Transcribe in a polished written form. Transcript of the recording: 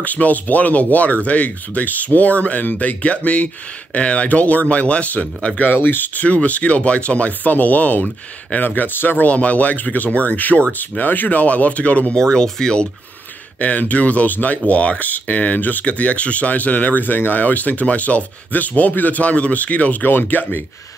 Smells blood in the water. They swarm and they get me, and I don't learn my lesson. I've got at least 2 mosquito bites on my thumb alone, and I've got several on my legs because I'm wearing shorts. Now, as you know, I love to go to Memorial Field and do those night walks and just get the exercise in and everything. I always think to myself, this won't be the time where the mosquitoes go and get me.